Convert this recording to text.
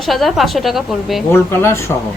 10,500 টাকা পড়বে। Gold colour সহ।